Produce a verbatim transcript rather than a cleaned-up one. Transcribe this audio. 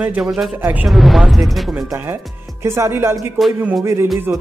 में जबरदस्त एक्शन और रोमांस देखने को मिलता है। खेसारी लाल की कोई भी मूवी रिलीज होती।